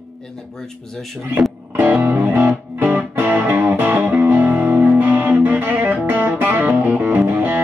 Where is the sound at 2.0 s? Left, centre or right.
Right.